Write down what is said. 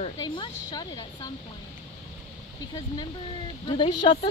They must shut it at some point. Because remember, Do they shut the